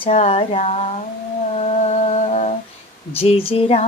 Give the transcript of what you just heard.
Ram Jai Jai.